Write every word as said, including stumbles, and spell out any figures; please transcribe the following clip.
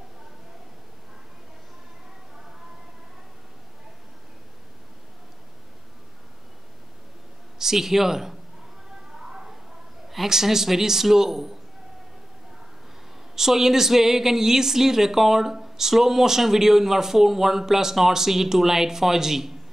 See here, action is very slow. So in this way you can easily record slow motion video in your phone OnePlus Nord C E two Lite five G.